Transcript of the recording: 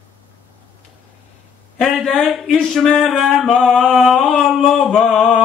Hey de ismerem a lovat.